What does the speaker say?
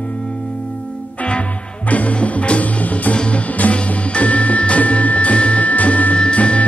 (no speech)